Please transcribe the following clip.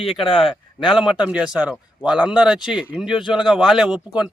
ఇక్కడ నేలమట్టం చేశారో వాళ్ళందరూ వచ్చి ఇండివిజువల్గా వాళ్ళే ఒప్పుకొని.